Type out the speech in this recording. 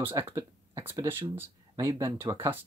Those expeditions may have been to